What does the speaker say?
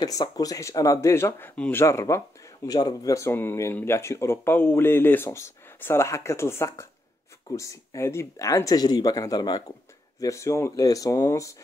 كتلصق كرسي، حيت أنا déjà مجربه ومجرب version يعني ملي عرفتي أوروبا ولا l'essence، صراحة كتلصق في الكرسي. هذه عن تجربه كنهضر معكم، version l'essence.